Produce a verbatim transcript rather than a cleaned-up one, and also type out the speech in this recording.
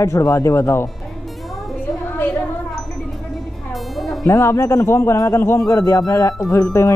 छुड़वा दे बताओ। अरे भैया, भैया वो मेरा ना आपने डिलीवर नहीं दिखाया होगा ना। मैम आपने कंफर्म करना, मैं कंफर्म कर दिया आपने, फिर पेमेंट।